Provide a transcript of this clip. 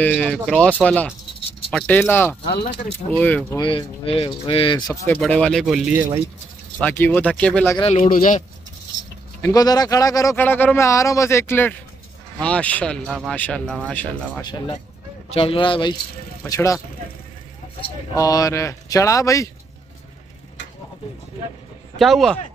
Cross वाला पटेला, ओए ओए ओए ओए, सबसे बड़े वाले को लिए भाई। बाकी वो धक्के पे लग रहा है, लोड हो जाए। इनको ज़रा खड़ा करो, खड़ा करो, मैं आ रहा हूँ बस एक मिनट। माशाल्लाह माशाल्लाह माशाल्लाह माशाल्लाह, चल रहा है भाई बछड़ा। और चढ़ा भाई, क्या हुआ?